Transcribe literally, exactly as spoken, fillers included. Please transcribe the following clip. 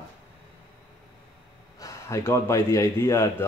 I got by the idea.